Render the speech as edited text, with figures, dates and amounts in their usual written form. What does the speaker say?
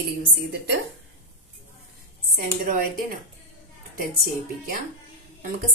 Use ചെയ്തിട്ട് സെന്ററുമായിട്ട് touch ചെയ്യിപ്പിക്കാം. നമുക്ക്.